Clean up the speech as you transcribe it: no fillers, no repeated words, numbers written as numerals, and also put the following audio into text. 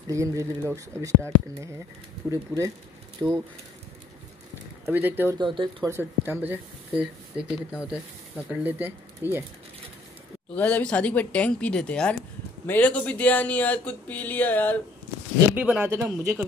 लेकिन daily vlogs अभी start करने हैं पूरे पूरे। तो अभी देखते हैं और क्या होता है, थोड़ा सा टाइम बचे फिर देखते हैं कितना होता है, उतना कर लेते हैं, ठीक है। तो गाइस अभी सादिक भाई टैंक पी लेते हैं यार, मेरे को भी दिया नहीं यार, कुछ पी लिया यार। जब भी बनाते ना मुझे कभी।